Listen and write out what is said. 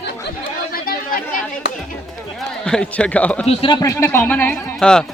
आईच्या गावात. दुसरा प्रश्न कॉमन आहे. हा.